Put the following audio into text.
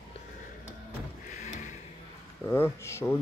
Show.